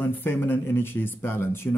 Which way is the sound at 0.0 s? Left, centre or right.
Left.